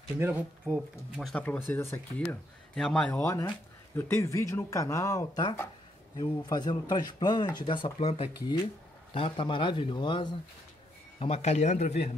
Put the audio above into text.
Primeiro eu vou mostrar para vocês essa aqui, ó. É a maior, né? Eu tenho vídeo no canal, tá? Eu fazendo o transplante dessa planta aqui, tá? Tá maravilhosa. É uma caliandra vermelha.